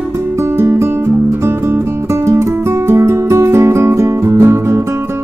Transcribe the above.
(no speech)